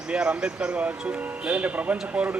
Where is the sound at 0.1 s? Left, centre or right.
Centre.